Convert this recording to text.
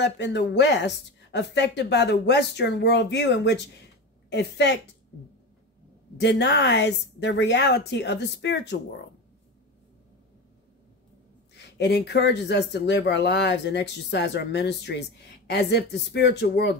Up in the West, affected by the Western worldview, in which effect denies the reality of the spiritual world. It encourages us to live our lives and exercise our ministries as if the spiritual world